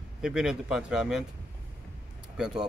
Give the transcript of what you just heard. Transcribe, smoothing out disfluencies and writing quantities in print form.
Ei bine, după antrenament, pentru a